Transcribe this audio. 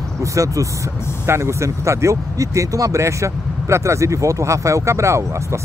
O Santos está negociando com o Tadeu e tenta uma brecha para trazer de volta o Rafael Cabral. A situação